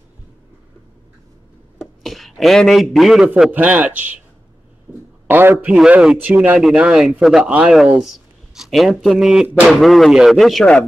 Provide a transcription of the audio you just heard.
And a beautiful patch. RPA 299 for the Isles, Anthony Beauvillier. They sure have